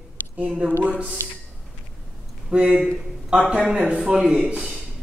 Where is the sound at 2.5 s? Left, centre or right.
Right.